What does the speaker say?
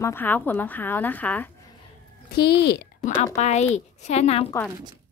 มะพร้าวขวดมะพร้าวนะคะ ที่เอาไปแช่น้ำก่อน